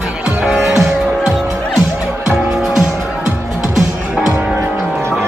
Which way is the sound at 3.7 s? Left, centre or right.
Centre.